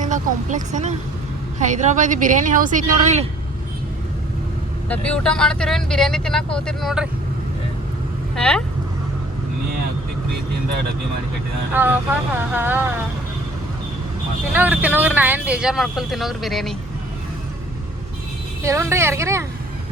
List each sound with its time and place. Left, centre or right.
0.0 s speech: right
4.9 s speech: centre
8.4 s speech: centre
11.7 s speech: centre
14.5 s speech: centre
18.6 s a woman's voice: centre